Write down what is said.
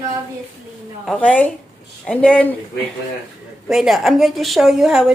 Obviously not. Okay? And then, Wait, wait lang. I'm going to show you how.